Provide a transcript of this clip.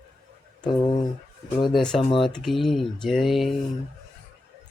તો બોલો દશા માત કી જય.